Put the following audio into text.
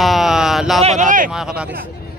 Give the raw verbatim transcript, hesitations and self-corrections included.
Uh, laban natin mga kabagis.